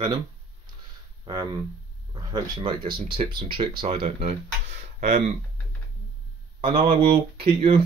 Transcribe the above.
Venom. I hope she might get some tips and tricks, I don't know. And I will keep you